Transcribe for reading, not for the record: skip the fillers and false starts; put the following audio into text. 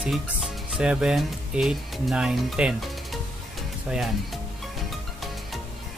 6, 7, 8, 9, 10. So, ayan.